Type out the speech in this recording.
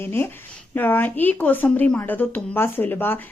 ಈ ಕೋಸಂಬರಿ ಮಾಡೋದು ತುಂಬ ಸುಲಭ.